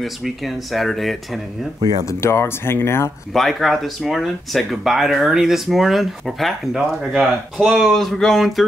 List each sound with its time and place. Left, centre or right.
0.0 s speech: centre
2.0 s speech: left
3.3 s speech: centre